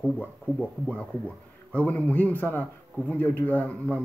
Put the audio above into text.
Kubwa kubwa kubwa na kubwa. Kwa hivyo ni muhimu sana kuvunja.